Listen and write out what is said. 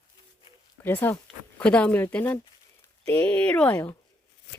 그래서 그 다음에 올 때는 떼로 와요.